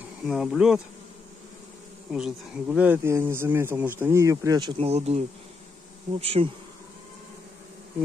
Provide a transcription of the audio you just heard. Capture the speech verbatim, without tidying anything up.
На облет. Может, гуляет, я не заметил. Может, они ее прячут молодую. В общем,